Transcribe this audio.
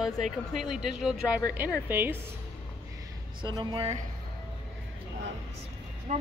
It's a completely digital driver interface, so no more